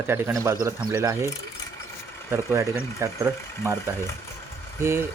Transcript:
त्या ठिकाणी बाजूला थांबलेला आहे, तर तो या ठिकाणी ट्रॅक्टर मारत आहे. हे.